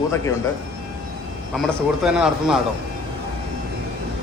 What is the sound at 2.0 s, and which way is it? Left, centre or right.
Speech, centre.